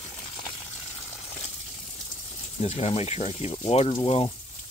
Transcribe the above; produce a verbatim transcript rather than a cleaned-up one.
Just gotta make sure I keep it watered well.